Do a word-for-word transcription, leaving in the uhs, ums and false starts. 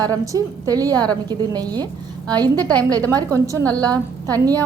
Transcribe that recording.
ஆரம்பித்து தெளிய ஆரம்பிக்குது நெய். இந்த டைமில் இதை மாதிரி கொஞ்சம் நல்லா தண்ணியாக.